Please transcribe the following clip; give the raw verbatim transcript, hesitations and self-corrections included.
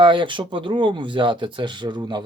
якщо по-другому взяти, це ж руна.